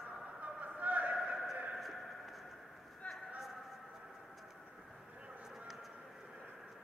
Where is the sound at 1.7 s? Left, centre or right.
Centre.